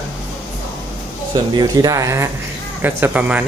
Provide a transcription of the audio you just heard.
ส่วนวิวที่ได้ฮะ ก็จะประมาณ